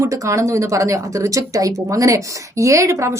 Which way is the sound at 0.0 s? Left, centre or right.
Right.